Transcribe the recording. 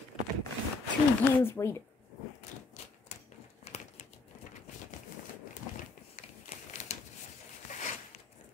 2 years later.